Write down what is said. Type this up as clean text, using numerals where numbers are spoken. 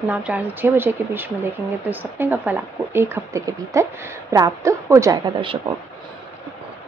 आप 4 से 6 बजे के बीच में देखेंगे तो इस सपने का फल आपको एक हफ्ते के भीतर प्राप्त हो जाएगा। दर्शकों।